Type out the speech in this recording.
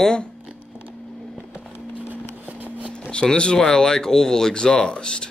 So this is why I like oval exhaust.